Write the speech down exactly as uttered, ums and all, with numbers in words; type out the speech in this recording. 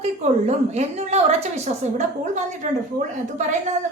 കൊള്ളും എന്നുള്ള ഉറച്ച വിശ്വാസം. ഇവിടെ ഫൂൾ വന്നിട്ടുണ്ട്. ഫൂൾ അത് പറയുന്നത്.